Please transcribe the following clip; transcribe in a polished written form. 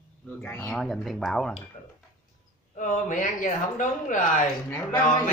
Đó, nhìn Thiên Bảo nè. Mẹ ăn giờ không đúng rồi.